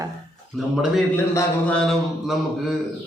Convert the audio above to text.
നമ്മുടെ വീട്ടിലുണ്ടാക്കുന്ന സാധനം നമുക്ക്.